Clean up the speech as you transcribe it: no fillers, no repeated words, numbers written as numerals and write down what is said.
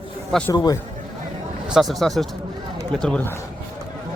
500 रुपये. 66 66 मित्र बरोबर.